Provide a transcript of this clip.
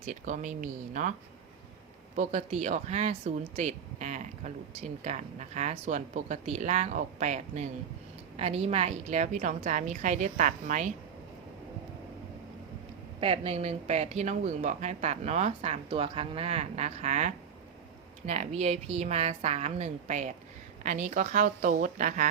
7 ก็ไม่มีเนาะ ปกติออก 507ก็หลุดเช่นกันนะคะ ส่วนปกติล่างออก 81 อันนี้มาอีกแล้วพี่น้องจ๋ามีใครได้ตัดไหม 8118 ที่น้องหวึงบอกให้ตัดเนาะ3ตัวข้างหน้านะคะ เนี่ย VIP มา 318 อันนี้ก็เข้าโต๊ดนะคะ